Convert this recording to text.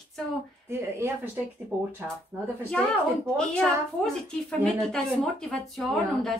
So. Die eher versteckte Botschaften, oder? Versteckte Ja, und Botschaften. Eher positiv vermittelt als Motivation und als